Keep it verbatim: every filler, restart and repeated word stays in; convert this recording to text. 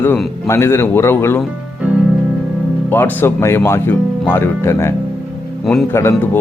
மனிதனின் உறவுகளும் வாட்ஸ்அப் மயமாகி மாறிவிட்டன. முன் கடந்து.